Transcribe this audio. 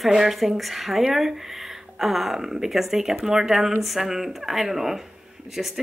Fire things higher because they get more dense, and I don't know, just.